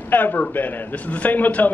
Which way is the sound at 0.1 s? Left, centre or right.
Left.